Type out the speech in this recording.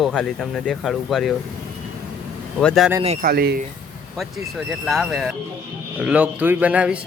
ખાલી તમને દેખાડું, ઉભા રહ્યો. વધારે નહીં, ખાલી 2500 જેટલા આવે. લોક તુંય બનાવીશ.